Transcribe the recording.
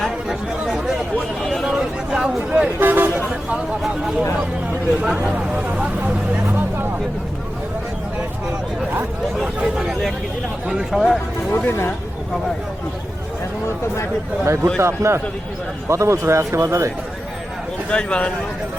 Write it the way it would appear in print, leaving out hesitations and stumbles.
ভাই ভুট্টা আপনার কত বলছে ভাই আজকে বাজারে? 50 52।